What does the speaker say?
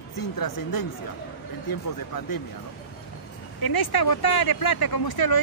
Sin trascendencia en tiempos de pandemia, ¿no? En esta botada de plata, como usted lo